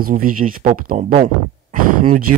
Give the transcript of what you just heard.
Um vídeo de palpitão. Bom, no dia.